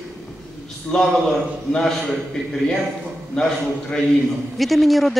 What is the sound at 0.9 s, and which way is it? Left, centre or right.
Speech, centre.